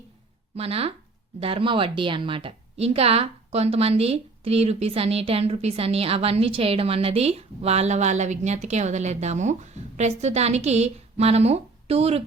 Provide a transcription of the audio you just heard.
మన ధర్మ వడ్డీ అన్నమాట. ఇంకా కొంతమంది 3 రూపీస్ అని 10 రూపీస్ అని అవన్నీ చేయడం అన్నది వాళ్ళ వాళ్ళ విజ్ఞతకే వదిలేద్దాము. ప్రస్తుతానికి మనము 2 రూపీస్.